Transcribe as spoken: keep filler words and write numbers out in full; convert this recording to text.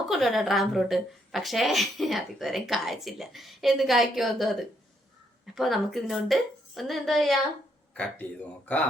കൊണ്ടുപോട്ടെ dragon fruit. പക്ഷേ അതിതുവരെ കായ്ച്ചില്ല. എന്ന് കായ്ക്കുമോ അത്? അപ്പോൾ നമുക്കിതിനോണ്ട് ഒന്ന് എന്താ ചെയ്യാ, കട്ട് ചെയ്ത് നോക്കാം.